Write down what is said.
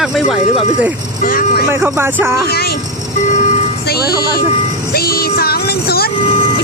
ากไม่ไหวหรือเปล่าพี่เจ ลากไหว ทำไมเขามาช้า นี่ไง 4 ทำไมเขามาช้า 4210